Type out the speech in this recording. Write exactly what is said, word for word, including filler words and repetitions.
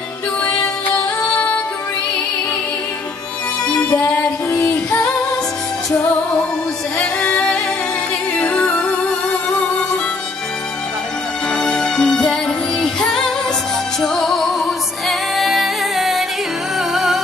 Will agree that He has chosen you, that He has chosen you.